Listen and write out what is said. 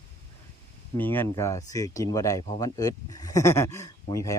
มีเงินก็ซื้อกินบ่ได้เพราะมันอึด บ่มีไผ